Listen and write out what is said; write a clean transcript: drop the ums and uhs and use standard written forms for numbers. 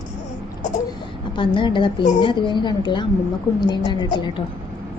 അപ്പം അന്ന് കണ്ടതാണ്. പിന്നെ അത് കഴിഞ്ഞ് കണ്ടിട്ടില്ല. അമ്മുമ്മ കുഞ്ഞിനെയും കണ്ടിട്ടില്ല കേട്ടോ.